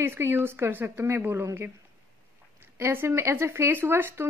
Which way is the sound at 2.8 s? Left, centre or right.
Right.